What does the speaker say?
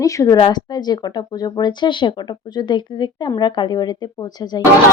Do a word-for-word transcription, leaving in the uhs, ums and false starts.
শুধু রাস্তায় যে কটা পুজো পড়েছে সে কটা পুজো দেখতে দেখতে আমরা কালীবাড়িতে পৌঁছে যাই।